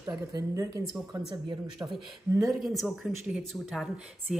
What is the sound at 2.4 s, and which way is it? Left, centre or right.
A woman's voice, centre.